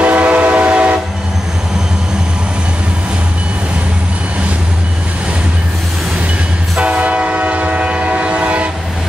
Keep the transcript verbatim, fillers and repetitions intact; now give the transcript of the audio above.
(no speech)